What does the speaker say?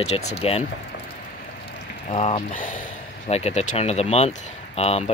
Digits again, like at the turn of the month. But